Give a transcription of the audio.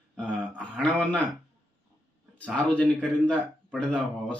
ಹಣವನ್ನು ಸಾರ್ವಜನಿಕರಿಂದ ಪಡೆದ.